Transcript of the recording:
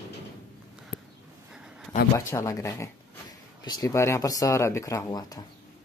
अब अच्छा लग रहा है। पिछली बार यहाँ पर सारा बिखरा हुआ था।